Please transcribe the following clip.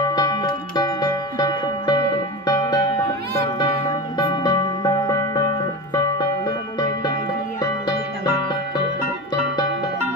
You have already idea.